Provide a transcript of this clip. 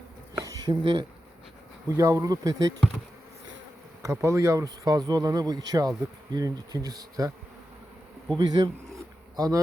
Şimdi bu yavrulu petek, kapalı yavrusu fazla olanı bu içe aldık. Birinci, ikinci site. Bu bizim ana.